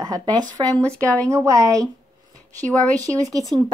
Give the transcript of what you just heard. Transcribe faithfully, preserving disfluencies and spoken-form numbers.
Her best friend was going away. She worried she was getting